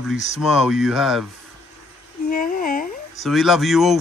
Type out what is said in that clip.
Lovely smile you have. Yeah. So we love you all.